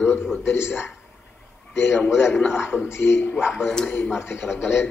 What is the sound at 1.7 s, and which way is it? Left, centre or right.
A man's voice, left.